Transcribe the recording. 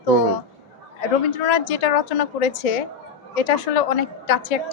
তো রবীন্দ্রনাথ যেটা রচনা করেছে এটা আসলে অনেক টাচি একটা।